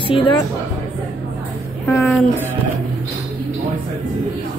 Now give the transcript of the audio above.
See that? And.